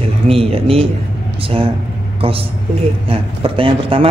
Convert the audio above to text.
Jalani, yakni usaha kos. Nah, pertanyaan pertama.